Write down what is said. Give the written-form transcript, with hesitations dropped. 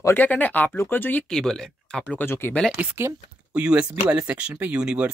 और क्या करना है, आप लोग का जो ये केबल है, आप लोग का जो केबल है इसके USB वाले सेक्शन पे,